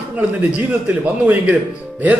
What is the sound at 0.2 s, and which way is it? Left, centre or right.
A man's voice, centre.